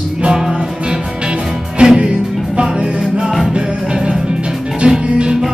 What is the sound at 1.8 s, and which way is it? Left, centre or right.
Music, right.